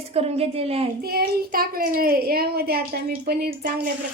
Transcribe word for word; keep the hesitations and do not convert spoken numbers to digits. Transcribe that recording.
करून घेतलेले आहे. तेल टाकलेलं आहे. यामध्ये आता मी पनीर चांगल्या प्रकारे.